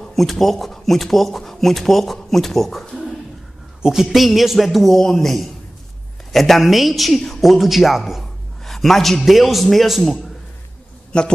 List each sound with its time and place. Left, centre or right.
0.0 s speech: centre
3.8 s a man's voice: centre
11.1 s a man's voice: centre